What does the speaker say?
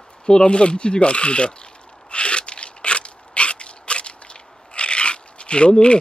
저 나무가 미치지가 않습니다. 너무